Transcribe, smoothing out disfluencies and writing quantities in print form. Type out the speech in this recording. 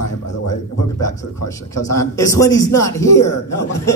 By the way, we'll get back to the question because I'm. It's when he's not here. No.